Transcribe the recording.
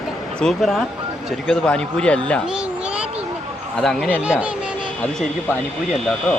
സൂപ്പറാ. ശരിക്കും അത് പാനിപ്പൂരി അല്ല, അതങ്ങനെയല്ല, അത് ശരിക്കും പാനിപ്പൂരി അല്ല കേട്ടോ.